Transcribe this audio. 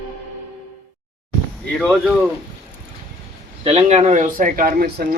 ఈరోజు తెలంగాణ వ్యవసాయ కార్మిక సంఘం.